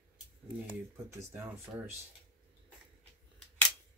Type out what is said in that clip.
Let me put this down first.